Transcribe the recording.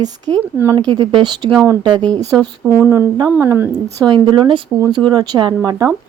మనకి ఇది బెస్ట్గా ఉంటుంది. సో స్పూన్ ఉంటాం మనం. సో ఇందులోనే స్పూన్స్ కూడా వచ్చాయన్నమాట.